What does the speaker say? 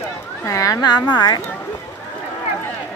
I'm alright.